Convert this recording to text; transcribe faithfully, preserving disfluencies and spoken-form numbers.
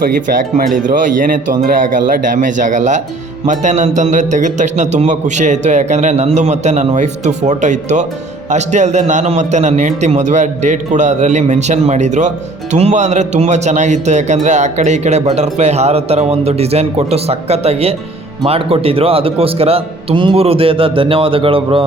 ಆಗಿ ಪ್ಯಾಕ್ ಮಾಡಿದರು. ಏನೇ ತೊಂದರೆ ಆಗಲ್ಲ, ಡ್ಯಾಮೇಜ್ ಆಗಲ್ಲ. ಮತ್ತೇನಂತಂದರೆ ತೆಗೆದ ತಕ್ಷಣ ತುಂಬ ಖುಷಿ ಆಯಿತು. ಯಾಕಂದರೆ ನಂದು ಮತ್ತು ನನ್ನ ವೈಫ್ದು ಫೋಟೋ ಇತ್ತು. ಅಷ್ಟೇ ಅಲ್ಲದೆ ನಾನು ಮತ್ತು ನನ್ನ ಹೆಂಡ್ತಿ ಮದುವೆ ಡೇಟ್ ಕೂಡ ಅದರಲ್ಲಿ ಮೆನ್ಷನ್ ಮಾಡಿದರು. ತುಂಬ ಅಂದರೆ ತುಂಬ ಚೆನ್ನಾಗಿತ್ತು. ಯಾಕಂದರೆ ಆ ಕಡೆ ಈ ಕಡೆ ಬಟರ್ಫ್ಲೈ ಹಾರೋ ಥರ ಒಂದು ಡಿಸೈನ್ ಕೊಟ್ಟು ಸಖತ್ತಾಗಿ ಮಾಡಿಕೊಟ್ಟಿದ್ರು. ಅದಕ್ಕೋಸ್ಕರ ತುಂಬ ಹೃದಯದ ಧನ್ಯವಾದಗಳು ಬ್ರೋ.